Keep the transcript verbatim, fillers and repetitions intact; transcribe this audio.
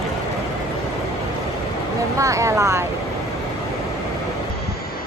เมียนมาแอร์ไลน์